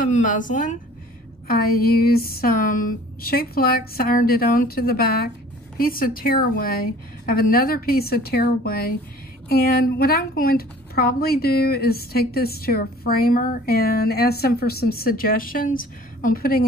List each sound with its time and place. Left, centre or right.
0.0 s a woman's voice: left